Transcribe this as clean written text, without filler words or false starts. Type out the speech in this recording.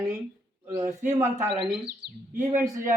శ్రీమంతాలని events.